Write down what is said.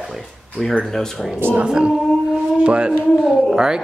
We heard no screams, nothing. But, all right.